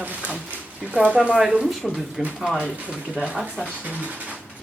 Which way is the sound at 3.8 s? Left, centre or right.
Right.